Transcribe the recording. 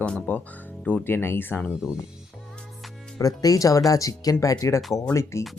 വന്നപ്പോൾ ടോർട്ടിയ നൈസാണെന്ന് തോന്നി. പ്രത്യേകിച്ച് അവരുടെ ആ ചിക്കൻ പാറ്റിയുടെ ക്വാളിറ്റി.